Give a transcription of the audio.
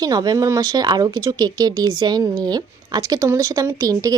November মাসের আরও কিছু কেকের ডিজাইন নিয়ে। আজকে তোমাদের সাথে আমি তিনটে।